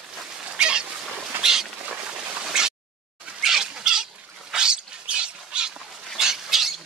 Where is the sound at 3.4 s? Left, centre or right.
Centre.